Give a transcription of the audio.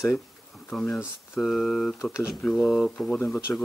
Natomiast to też było powodem, dlaczego